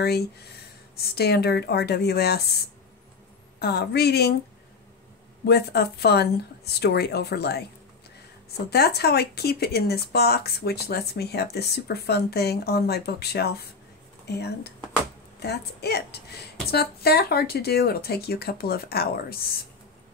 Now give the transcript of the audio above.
Standard RWS reading with a fun story overlay. So that's how I keep it in this box, which lets me have this super fun thing on my bookshelf. And that's it. It's not that hard to do. It'll take you a couple of hours.